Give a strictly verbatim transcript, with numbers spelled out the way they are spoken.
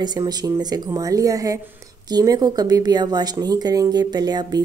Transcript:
इसे मशीन में से घुमा लिया है। कीमे को कभी भी आप वाश नहीं करेंगे, पहले आप बीफ।